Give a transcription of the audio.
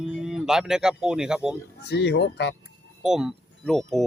หลายปานใดครับคู่นี่ครับผม 46 ครับ โคมลูกผู้